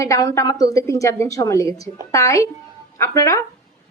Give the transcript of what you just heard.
ডাউনটা আমার তুলতে 3-4 দিন সময় লেগেছে। তাই আপনারা